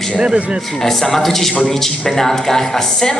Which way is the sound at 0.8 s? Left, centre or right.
Centre.